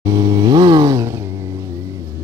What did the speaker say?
(no speech)